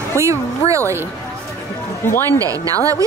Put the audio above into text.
We really, one day, now that we